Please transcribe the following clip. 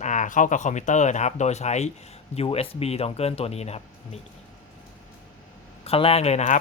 เข้ากับคอมพิวเตอร์นะครับ โดยใช้ USB dongle ตัวนี้นะครับนี่ ขั้นแรกเลยนะครับ